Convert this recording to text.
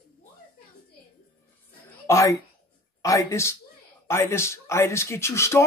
All right, let's get you started.